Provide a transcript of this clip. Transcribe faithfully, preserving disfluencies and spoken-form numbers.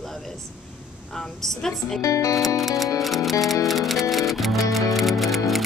Love is. Um, so that's.